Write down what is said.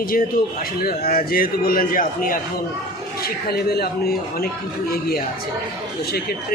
যেহেতু আসলে যেহেতু বললেন যে আপনি এখন শিক্ষা লেভেলে আপনি অনেক কিন্তু এগিয়ে আছেন, তো সেক্ষেত্রে।